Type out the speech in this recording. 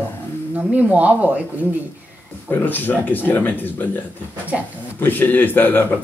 Non mi muovo e quindi... Però ci sono anche schieramenti sbagliati. Certo. Puoi scegliere di stare dalla parte